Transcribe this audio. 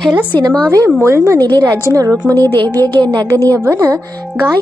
හෙළ සිනමාවේ මුල්ම නිලි රැජින රුක්මනී දේවියගේ නැගණිය වන.